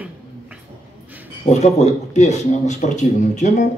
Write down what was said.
Вот какая песня на спортивную тему.